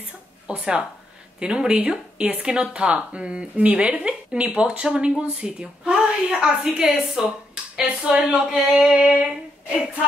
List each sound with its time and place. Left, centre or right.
0.5 s a woman's voice: centre
8.9 s a woman's voice: right